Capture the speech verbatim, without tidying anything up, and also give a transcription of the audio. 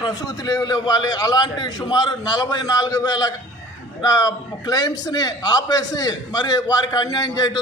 ప్రసూతి లీవులు ఇవ్వాలి. అలాంటి సుమారు నలభై నాలుగు వేల క్లెయిమ్స్ని ఆపేసి మరి వారికి అన్యాయం చేయటం.